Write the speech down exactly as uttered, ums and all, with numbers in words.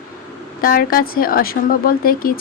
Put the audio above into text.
তার কাছে অসম্ভব বলতে কিছু।